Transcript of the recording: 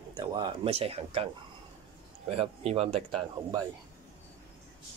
แต่ว่าไม่ใช่หางกั้ง เห็นไหมครับมีความแตกต่างของใบ